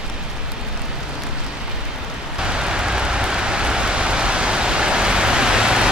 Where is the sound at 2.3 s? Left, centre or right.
Centre.